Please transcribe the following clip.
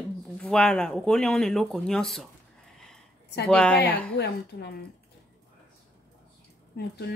Voilà, okolia yango na eloko nyonso. Ça dépend ya goût ya mutu na mutu.